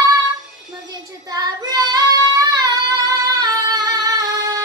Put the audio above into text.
Më vjen që ta.